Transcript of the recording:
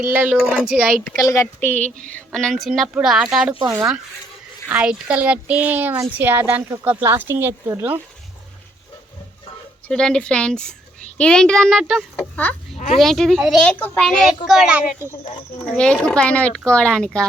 పిల్లలు మంచిగా ఇటుకలు కట్టి, మనం చిన్నప్పుడు ఆట ఆడుకోమా, ఆ ఇటుకలు కట్టి మంచిగా దానికి ఒక ప్లాస్టింగ్ ఎత్తుర్రు. చూడండి ఫ్రెండ్స్, ఇదేంటిది అన్నట్టు? ఇదేంటిది? రేకు పైన పెట్టుకోవడానికి. రేకు పైన పెట్టుకోవడానికా?